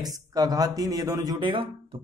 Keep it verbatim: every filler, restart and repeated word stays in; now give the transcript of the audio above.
X का घात तीन, ये दोनों जुटेगा तो।